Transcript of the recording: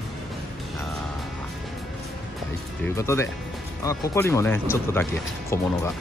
はい、ということで、ここにもね、ちょっとだけ小物が。